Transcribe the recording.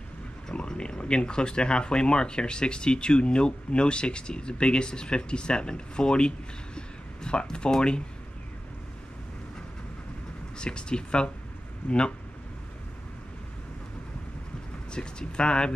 Come on, man. We're getting close to the halfway mark here. 62. Nope. No 60. The biggest is 57. 40. Flat 40. 64. Nope. 65.